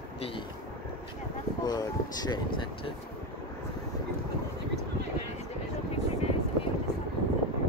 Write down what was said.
The World Trade Center.